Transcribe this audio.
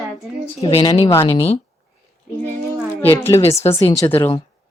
వినని వానిని ఎట్లు విశ్వసించుదురు?